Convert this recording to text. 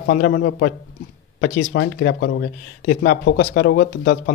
15 minute में 25 point grab करोगे। तो इसमें आप फोकस करोगे तो 10-15।